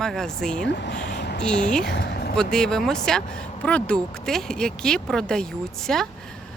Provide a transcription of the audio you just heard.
Магазин і подивимося продукти, які продаються.